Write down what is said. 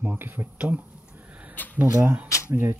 Már kifogytam. No de, ugye.